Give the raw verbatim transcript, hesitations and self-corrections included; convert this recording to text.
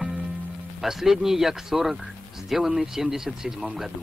Последний Як сорок, сделанный в семьдесят седьмом году.